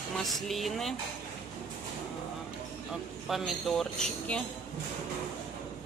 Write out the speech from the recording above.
Маслины, помидорчики.